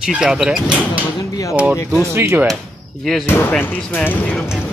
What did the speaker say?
अच्छी चादर है। वजन भी। और दूसरी जो है ये 0.35 में है।